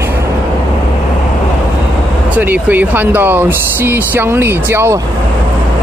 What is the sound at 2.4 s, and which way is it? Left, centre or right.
Speech, centre.